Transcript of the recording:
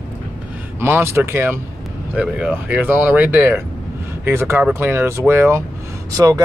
Monsterchem. There we go. Here's the owner right there. He's a carpet cleaner as well. So